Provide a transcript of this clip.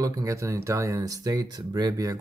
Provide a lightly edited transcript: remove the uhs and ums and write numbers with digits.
Looking at an Italian estate, Brebbia